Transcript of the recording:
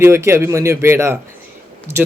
ಹಿಡಿಯೋಕೆ ಅಭಿಮನ್ಯು ಬೇಡ.